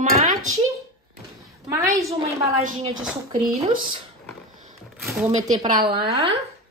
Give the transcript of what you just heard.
Mate, mais uma embalaginha de sucrilhos. Vou meter pra lá.